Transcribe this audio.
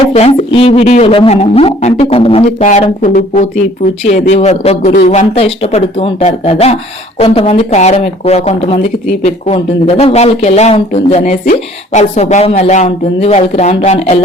Friends, ఈ వీడియోలో మనము అంటే కొంతమంది కారం, పులుపు, తీపు, చేది, వగ్గురు ఇవంతా ఇష్టపడుతూ ఉంటారు కదా. కొంతమంది కారం ఎక్కువ, కొంతమందికి తీపి ఎక్కువ ఉంటుంది కదా. వాళ్ళకి ఎలా ఉంటుంది అనేసి, వాళ్ళ స్వభావం ఎలా ఉంటుంది, వాళ్ళకి రాను రాను ఎలా